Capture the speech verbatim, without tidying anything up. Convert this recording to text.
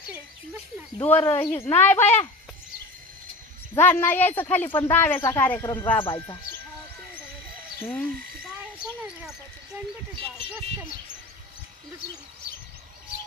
दोर ही नाही बाया, झाड नाही यायचं खाली, पण दाव्याचा कार्यक्रम राबायचा. हम्म.